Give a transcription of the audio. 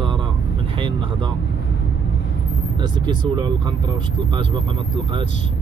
من حي النهضة. الناس اللي كيسولوا على القنطرة واش طلقات، باقا ما طلقاتش.